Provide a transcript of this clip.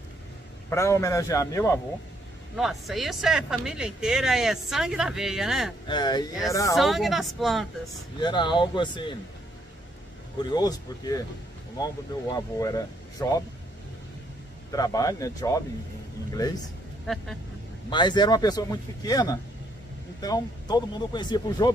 Para homenagear meu avô. Nossa, isso é família inteira, é sangue na veia, né? É, e era sangue nas plantas. E era algo assim, curioso, porque o nome do meu avô era Job, trabalho, né? Job em inglês. Mas era uma pessoa muito pequena, então todo mundo o conhecia por.